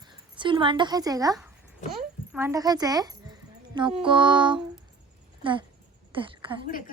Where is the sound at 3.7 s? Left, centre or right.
Centre.